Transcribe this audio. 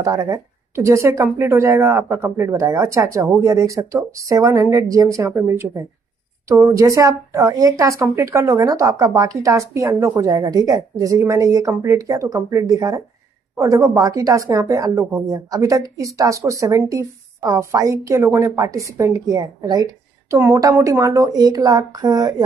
बता रखा है। तो जैसे कंप्लीट हो जाएगा आपका कंप्लीट बताएगा। अच्छा हो गया, देख सकते हो 700 जेम्स यहाँ पे मिल चुके हैं। तो जैसे आप एक टास्क कंप्लीट कर लोगे ना तो आपका बाकी टास्क भी अनलॉक हो जाएगा, ठीक है। जैसे कि मैंने ये कंप्लीट किया तो कंप्लीट दिखा रहा है और देखो बाकी टास्क यहाँ पे अनलॉक हो गया। अभी तक इस टास्क को 75 के लोगों ने पार्टिसिपेट किया है, राइट। तो मोटा मोटी मान लो 1 लाख या